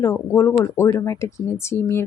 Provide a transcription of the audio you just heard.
গোল গোল, ওইরকম একটা কিনেছি মেয়ের।